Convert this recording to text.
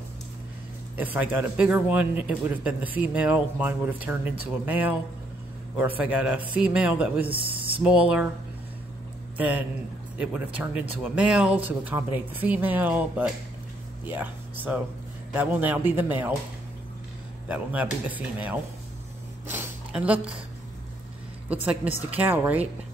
If I got a bigger one, it would have been the female. Mine would have turned into a male. Or if I got a female that was smaller, then it would have turned into a male to accommodate the female. But yeah, so that will now be the male. That will now be the female. And look, looks like Mr. Cow, right?